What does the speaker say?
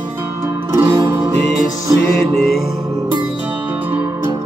Di sini.